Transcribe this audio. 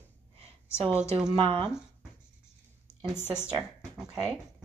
So we'll do mom and sister, okay?